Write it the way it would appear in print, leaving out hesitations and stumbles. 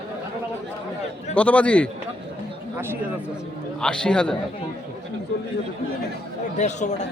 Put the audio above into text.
কত বাজি? 80,000।